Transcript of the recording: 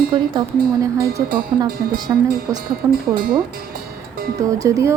করি তখন মনে হয় যে কখন আপনাদের সামনে উপস্থাপন করব। তো যদিও